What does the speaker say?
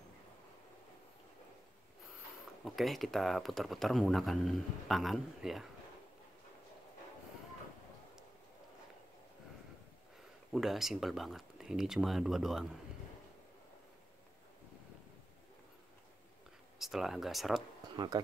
Oke, kita putar-putar menggunakan tangan ya. Udah simple banget. Ini cuma dua doang. Setelah agak seret, maka